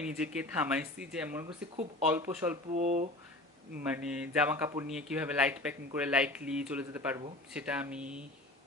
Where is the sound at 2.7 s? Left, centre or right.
Right.